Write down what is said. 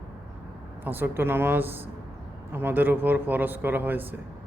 পাঁচ ওয়াক্ত নামাজ আমাদের উপর ফরজ করা হয়েছে।